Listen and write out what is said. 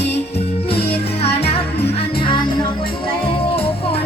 มีค่านับอนันต์ผู้คน